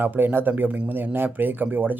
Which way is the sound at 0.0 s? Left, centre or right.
Right.